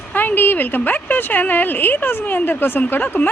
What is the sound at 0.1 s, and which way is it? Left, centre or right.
Speech, left.